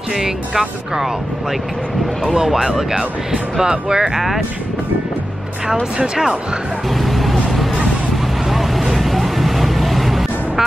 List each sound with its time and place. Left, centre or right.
0.1 s speech: centre
2.3 s speech: centre
7.1 s vehicle: centre
8.5 s vehicle: centre